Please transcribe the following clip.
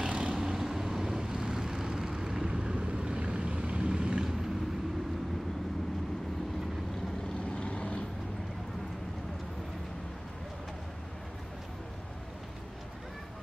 (no speech)